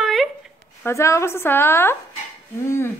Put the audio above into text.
हजुरआमा कस्तो छ?